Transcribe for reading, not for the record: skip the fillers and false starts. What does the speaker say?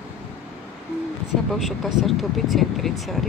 საბავშვო გასართობი ცენტრიც არის.